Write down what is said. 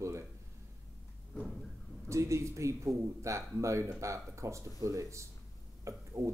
Bullet. Do these people that moan about the cost of bullets, all